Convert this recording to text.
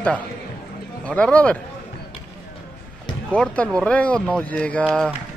Ahora Robert. Corta el borrego, no llega.